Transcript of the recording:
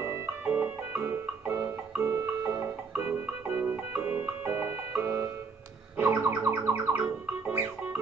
(no speech)